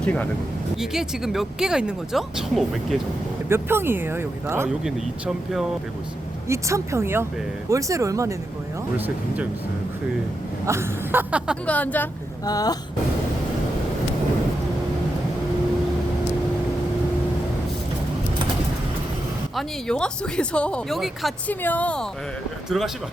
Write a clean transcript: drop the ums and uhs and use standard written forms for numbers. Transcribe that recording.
하는 겁니다. 이게 지금 몇 개가 있는 거죠? 1,500개 정도. 몇 평이에요, 여기가? 아, 여기는 2,000평 되고 있습니다. 2,000평이요? 네. 월세를 얼마 내는 거예요? 월세 굉장히 비싸요. 큰 거 한 장? 아. 아니, 영화 속에서 여기 갇히면 네, 들어가시면.